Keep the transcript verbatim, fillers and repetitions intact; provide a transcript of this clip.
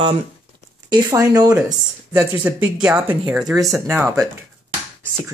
Um, if I notice that there's a big gap in here, there isn't now, but secret.